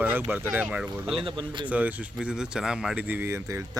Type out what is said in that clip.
Birthday ಮಾಡ್ಬೋದು. So ಸುಷ್ಮಿತಿಂದು ಚೆನ್ನಾಗಿ ಮಾಡಿದ್ದೀವಿ ಅಂತ ಹೇಳ್ತಾ.